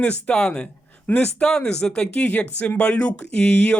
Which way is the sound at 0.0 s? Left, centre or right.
Left.